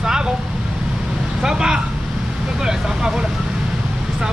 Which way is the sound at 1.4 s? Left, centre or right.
Centre.